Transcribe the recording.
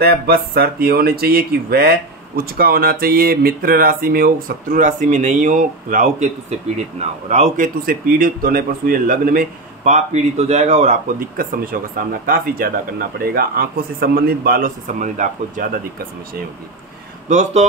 है। बस शर्त ये होनी चाहिए कि वह उच्च का होना चाहिए, मित्र राशि में हो, शत्रु राशि में नहीं हो, राहु केतु से पीड़ित ना हो। राहु केतु से पीड़ित होने पर सूर्य लग्न में पाप पीड़ित हो जाएगा और आपको दिक्कत समस्याओं का सामना काफी ज्यादा करना पड़ेगा। आंखों से संबंधित, बालों से संबंधित आपको ज्यादा दिक्कत समस्याएं होगी। दोस्तों।